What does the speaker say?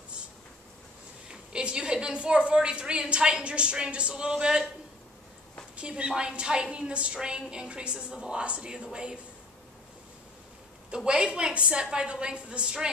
If you had been 443 and tightened your string just a little bit, keep in mind tightening the string increases the velocity of the wave. The wavelength set by the length of the string.